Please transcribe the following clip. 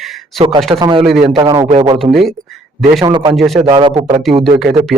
So కష్ట సమయంలో ఇది ఎంతగానో ఉపయోగపడుతుంది. దేశంలో పనిచేసే దాదాపు ప్రతి ఉద్యోగికి అయితే.